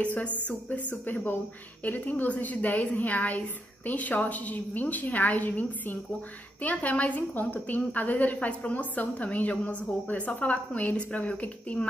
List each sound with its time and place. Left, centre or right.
0.0 s a woman's voice: left